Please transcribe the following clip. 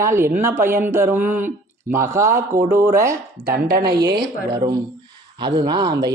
என்ன பயன் தரும்? மகா கொடூர தண்டனையே வரும். அதுதான் அந்த.